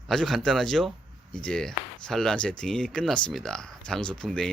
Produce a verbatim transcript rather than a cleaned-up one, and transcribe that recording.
아주 간단하죠? 이제 산란 세팅이 끝났습니다. 장수풍뎅이.